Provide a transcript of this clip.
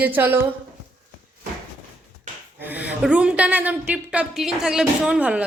চলো, রুমটা না একদম টিপটপ ক্লিন থাকলে ভীষণ ভালো লাগে।